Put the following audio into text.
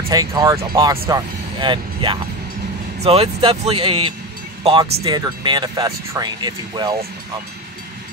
Tank cars, a boxcar, and yeah. So it's definitely a bog standard manifest train, if you will.